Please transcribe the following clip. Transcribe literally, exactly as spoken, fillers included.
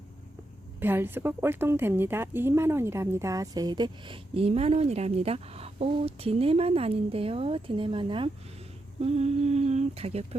별수국 월동됩니다. 이만 원이랍니다. 세대 이만 원이랍니다. 오, 디네만 아닌데요. 디네만함. 음, 가격표.